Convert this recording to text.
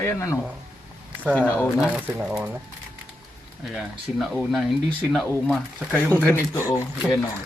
Ayan ano. Sa Sinauna. Ano, sinauna. Ayan, sinauna. Hindi sinauna. Saka yung ganito, oh. Ayan, oh.